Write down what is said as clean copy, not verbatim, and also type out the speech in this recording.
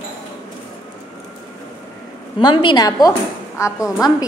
Mampi na apo? Apo, mampi.